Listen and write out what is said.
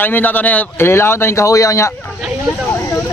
Timing na to ni ililahon tayong kahuya niya.